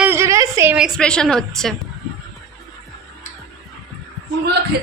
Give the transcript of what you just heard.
দুজনের same expression হচ্ছে। ফুলগুলো।